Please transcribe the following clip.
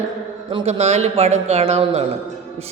നമുക്ക് നാല് പാടും കാണാവുന്നതാണ്.